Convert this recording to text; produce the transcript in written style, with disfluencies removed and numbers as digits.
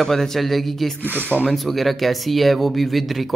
पता चल जाएगी कि इसकी परफॉर्मेंस वगैरह कैसी है, वो भी विद।